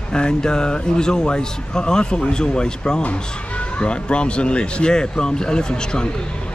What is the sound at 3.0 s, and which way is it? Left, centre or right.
A man's voice, left.